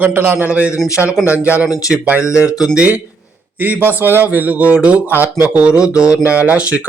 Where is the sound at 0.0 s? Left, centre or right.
Right.